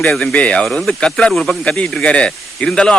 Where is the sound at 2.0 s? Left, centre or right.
Centre.